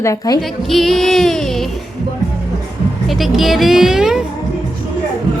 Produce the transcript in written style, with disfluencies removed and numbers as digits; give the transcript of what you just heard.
দেখাই। এটা কে? এটা কে রে?